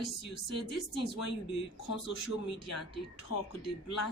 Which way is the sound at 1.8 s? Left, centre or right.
Left.